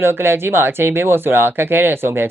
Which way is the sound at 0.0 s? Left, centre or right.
Right.